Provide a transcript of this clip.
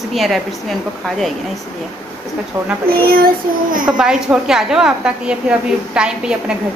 भी हैं, रैबिट्स भी, उनको खा जाएगी ना, इसलिए इसको छोड़ना पड़ेगा। इसको बाहर छोड़ के आ जाओ आप, ताकि ये फिर अभी टाइम पे ही अपने घर।